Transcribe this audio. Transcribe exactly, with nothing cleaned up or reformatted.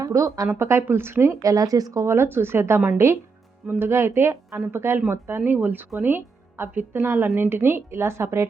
ఇప్పుడు అనపకాయ పులుసుని ఎలా చేసుకోవాలో చూసేద్దామండి. ముందుగా అయితే అనపకాయలు మొత్తాన్ని ఒలుచుకొని ఆ విత్తనాలన్నింటినీ ఇలా సపరేట్.